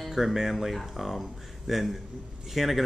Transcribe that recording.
Corinne Manley. Then Hannigan.